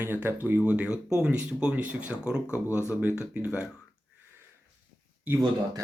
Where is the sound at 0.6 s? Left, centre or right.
Centre.